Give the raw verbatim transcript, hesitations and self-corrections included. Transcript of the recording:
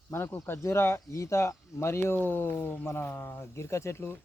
మనకు ఖర్జూర, ఈత మరియు మన గిరిక చెట్లు.